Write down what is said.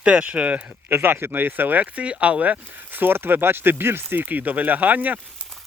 Теж західної селекції, але сорт, ви бачите, більш стійкий до вилягання.